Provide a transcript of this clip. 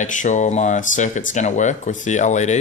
Make sure my circuit's going to work with the LED.